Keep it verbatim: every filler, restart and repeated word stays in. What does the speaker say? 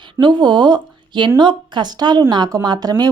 నువ్వు ఎన్నో కష్టాలు నాకు మాత్రమే.